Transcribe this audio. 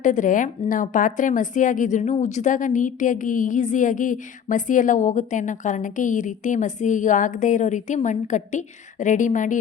ಕಟ್ಟಿದ್ರೆ ನಾವು ಪಾತ್ರೆ ಮಸಿಯಾಗಿದ್ರೂ ಉಜ್ಜಿದಾಗ ನೀಟಾಗಿ ಈಸಿಯಾಗಿ ಮಸಿ ಎಲ್ಲ ಹೋಗುತ್ತೆ ಅನ್ನೋ ಕಾರಣಕ್ಕೆ ಈ ರೀತಿ ಮಸಿ ಆಗದೇ ಇರೋ ರೀತಿ ಮಣ್ಣು ಕಟ್ಟಿ ರೆಡಿ ಮಾಡಿ.